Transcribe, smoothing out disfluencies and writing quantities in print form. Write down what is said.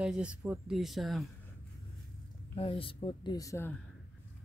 I just put this.